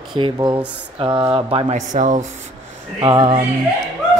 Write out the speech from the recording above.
Cables by myself.